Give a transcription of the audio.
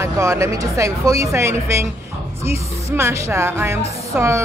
My God, let me just say, before you say anything, you smash that. I am so